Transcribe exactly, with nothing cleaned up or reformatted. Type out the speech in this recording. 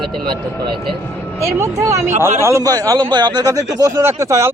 মারধর করাইছে। এর মধ্যেও আমি আল- আলম ভাই, আলম ভাই, আপনার কাছে একটু প্রশ্ন রাখতে চাই।